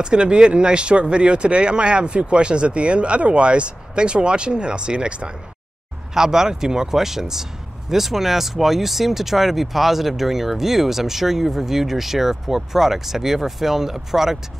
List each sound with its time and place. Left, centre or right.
0.0 s speech: right
6.1 s speech: centre